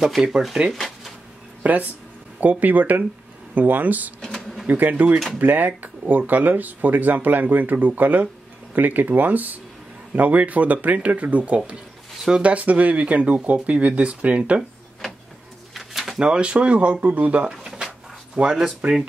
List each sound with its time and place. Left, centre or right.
0.2 s speech: centre
0.7 s a sound: centre
1.6 s speech: right
4.2 s a sound: centre
4.6 s speech: right
15.7 s pigeon: centre
16.2 s speech: right
17.5 s drawer open or close: centre
18.4 s speech: centre